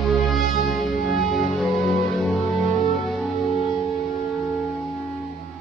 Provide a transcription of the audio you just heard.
(no speech)